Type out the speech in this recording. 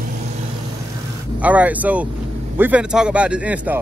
All right, so we finna talk about this install.